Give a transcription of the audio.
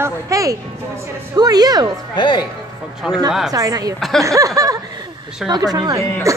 Hey, who are you? Hey, Funktronic Labs. Sorry, not you. We're showing off our new game.